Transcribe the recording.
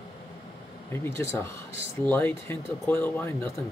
Maybe just a slight hint of Coilow wine, nothing